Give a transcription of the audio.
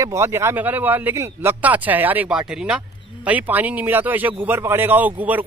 बहुत देखा मेरे को, लेकिन लगता अच्छा है यार एक बात ठहरी ना, कहीं पानी नहीं मिला तो ऐसे गोबर पकड़ेगा वो गोबर।